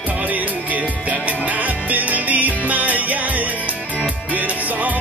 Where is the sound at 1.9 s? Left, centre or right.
Right.